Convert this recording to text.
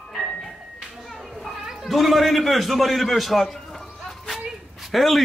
Doe hem maar in de bus, doe maar in de bus, schat. Heel lief.